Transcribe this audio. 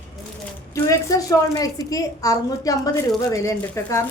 2XL shawl മാക്സിക്ക് 650 രൂപ വിലയുണ്ട് കേട്ടോ. കാരണം.